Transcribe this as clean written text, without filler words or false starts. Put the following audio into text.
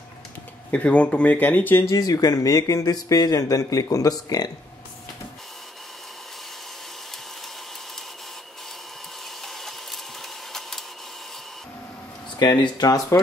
If you want to make any changes, you can make in this page and then click on the scan. Scan is transferred.